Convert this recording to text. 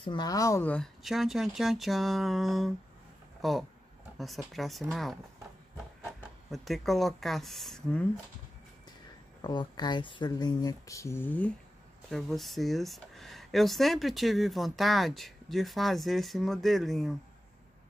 Próxima aula, tchan, tchan, tchan, tchan. Ó, nossa próxima aula. Vou ter que colocar assim, colocar essa linha aqui pra vocês. Eu sempre tive vontade de fazer esse modelinho.